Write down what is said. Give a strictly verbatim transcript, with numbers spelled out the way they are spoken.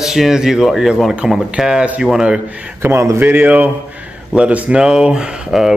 You guys wanna come on the cast, you wanna come on the video, let us know. Uh,